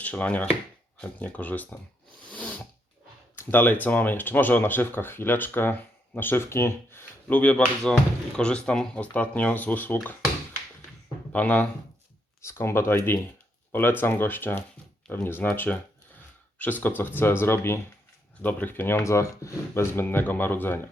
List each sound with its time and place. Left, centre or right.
0.0 s speech: centre
2.3 s a sound: centre
3.3 s speech: left
7.3 s speech: centre
11.3 s speech: centre
12.5 s speech: left
16.8 s speech: left
19.0 s speech: left